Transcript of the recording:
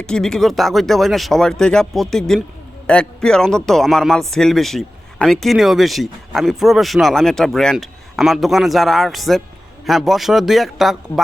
কি বিক্রি করে তা কইতে পারি না। সবার থেকে প্রত্যেক দিন এক পেয়ার অন্তত আমার মাল সেল বেশি, আমি কিনেও বেশি, আমি প্রফেশনাল, আমি একটা ব্র্যান্ড। আমার দোকানে যারা আসছে, হ্যাঁ, বছরে দুই একটা।